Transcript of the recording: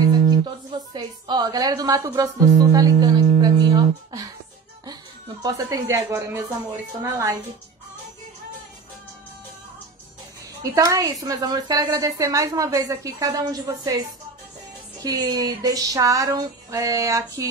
Aqui, todos vocês. Ó, a galera do Mato Grosso do Sul tá ligando aqui pra mim, ó. Não posso atender agora, meus amores, tô na live. Então é isso, meus amores. Quero agradecer mais uma vez aqui cada um de vocês que deixaram aqui.